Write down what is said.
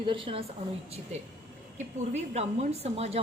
निदर्शनास आणू इच्छिते की पूर्वी ब्राह्मण समाजा.